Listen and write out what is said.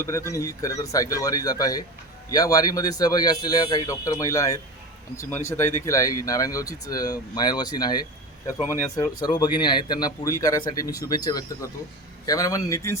कल्पनेतून ही खरं तर सायकल वारी जात आहे. या वारीमध्ये सहभागी असलेल्या काही डॉक्टर महिला आहेत. आमची मनीषाताई देखील आहे, ही नारायणगावचीच माहेरवासीन आहे. त्याचप्रमाणे या सर्व भगिनी आहेत, त्यांना पुढील कार्यासाठी मी शुभेच्छा व्यक्त करतो. कॅमेरामन नितीन.